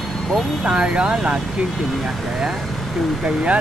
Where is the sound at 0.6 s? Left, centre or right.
Right.